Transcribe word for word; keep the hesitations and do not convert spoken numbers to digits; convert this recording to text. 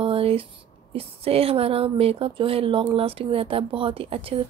और इस इससे हमारा मेकअप जो है लॉन्ग लास्टिंग रहता है, बहुत ही अच्छे से।